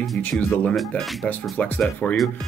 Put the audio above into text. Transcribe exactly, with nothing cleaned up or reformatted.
You choose the limit that best reflects that for you.